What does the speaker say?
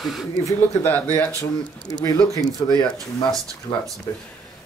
If you look at that, we're looking for the actual mass to collapse a bit.